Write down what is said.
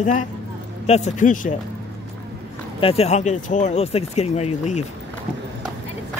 That? That's a cruise ship. That's it honking its horn. It looks like it's getting ready to leave.